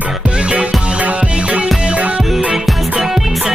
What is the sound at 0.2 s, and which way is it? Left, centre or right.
Music, right.